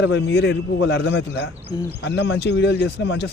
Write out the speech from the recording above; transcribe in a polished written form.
భయ్, మీరు ఎరుపుకోవాలి, అర్థమవుతుందా? అన్న మంచి వీడియోలు చేస్తున్నా, మంచి.